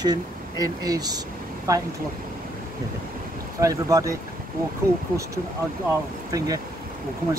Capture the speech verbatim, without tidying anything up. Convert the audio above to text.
In his fighting club. So everybody, we'll cool customer our, our finger, we'll come and